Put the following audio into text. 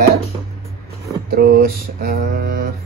Terus.